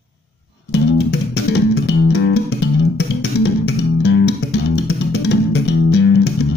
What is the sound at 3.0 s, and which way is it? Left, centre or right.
Bass guitar, left.